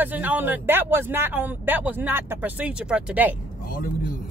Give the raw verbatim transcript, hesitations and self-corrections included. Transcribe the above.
Wasn't on the, that was not on, that was not the procedure for today. All that we do.